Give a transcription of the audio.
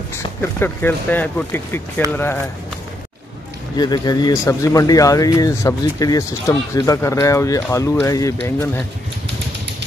Cricket खेलते हैं, कोई टिक टिक खेल रहा है। ये देखें जी, ये सब्ज़ी मंडी आ गई है। सब्ज़ी के लिए सिस्टम सीधा कर रहा है। और ये आलू है, ये बैंगन है।